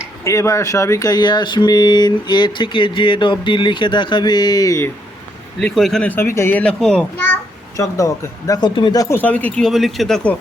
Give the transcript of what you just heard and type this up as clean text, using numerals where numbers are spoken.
এবার সাবিকা ইয়াসমিন এ থেকে জেড অবধি লিখে দেখাবে। লিখো এখানে সাবিকা, এ লেখো। চক দাও ওকে। দেখো, তুমি দেখো সাবিকা কীভাবে লিখছে, দেখো।